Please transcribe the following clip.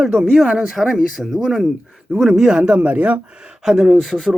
하늘도 미워하는 사람이 있어. 누구는 미워한단 말이야. 하늘은 스스로.